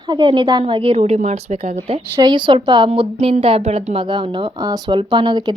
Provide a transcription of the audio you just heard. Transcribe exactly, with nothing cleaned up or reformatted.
ಹಾಗೆ ನಿಧಾನವಾಗಿ ರೂಢಿ ಮಾಡಿಸ್ಬೇಕಾಗುತ್ತೆ. ಶ್ರೇಯು ಸ್ವಲ್ಪ ಮುದ್ದಿನಿಂದ ಬೆಳೆದ ಮಗ ಅವನು. ಸ್ವಲ್ಪ ಅನ್ನೋದಕ್ಕಿಂತ.